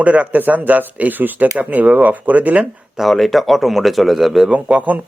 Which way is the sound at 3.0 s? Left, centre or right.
Centre.